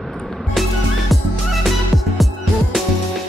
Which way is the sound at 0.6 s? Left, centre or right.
Centre.